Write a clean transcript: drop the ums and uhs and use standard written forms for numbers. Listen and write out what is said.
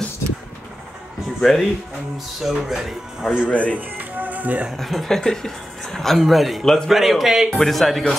You ready? I'm so ready. Are you ready? Yeah, I'm ready. I'm ready. Let's go. Ready, okay? We decided to go